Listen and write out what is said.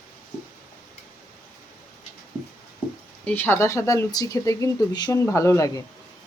এই সাদা সাদা লুচি খেতে কিন্তু ভীষণ ভালো লাগে।